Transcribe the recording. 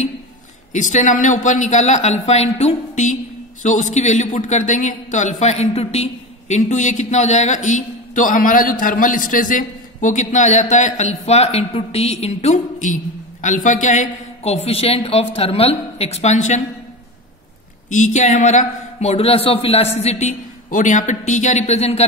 Strain हमने ऊपर निकाला alpha into T, सो उसकी वैल्यू पुट कर देंगे तो alpha into T into ये कितना हो जाएगा ई। तो हमारा जो थर्मल स्ट्रेस है वो कितना आ जाता है alpha into T into E। Alpha क्या है, coefficient of thermal expansion, E क्या है हमारा modulus of elasticity, और यहाँ पे टी क्या रिप्रेजेंट कर